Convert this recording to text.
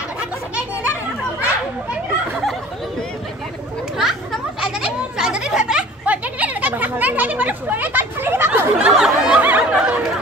কথা কৈছগে। হা? তই মোৰ ছোৱালীজনী ধৰি পেলাই প্ৰত্যেকদিনে তেনেকে কথা শুনাই নাথাকিবি, মই তোৰ চিঞৰি কাণ ফালি দিম আকৌ।